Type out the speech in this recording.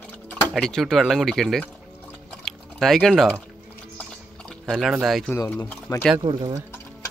അടിച്ചുവിട്ട് വെള്ളം കുടിക്കുന്നുണ്ട്. ദാഹിക്കണ്ടോ? നല്ലോണം ദാഹിച്ചു തോന്നുന്നു. മറ്റേ ആൾക്ക് കൊടുക്കാമേ.